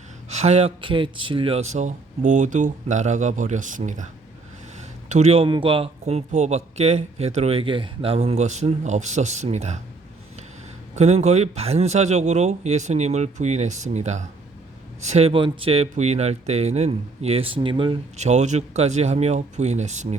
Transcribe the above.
하얗게 질려서 모두 날아가 버렸습니다. 두려움과 공포밖에 베드로에게 남은 것은 없었습니다. 그는 거의 반사적으로 예수님을 부인했습니다. 세 번째 부인할 때에는 예수님을 저주까지 하며 부인했습니다.